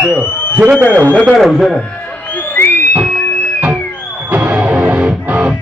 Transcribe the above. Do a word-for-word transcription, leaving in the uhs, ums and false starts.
Že jo? Že neberou, neberou, že ne?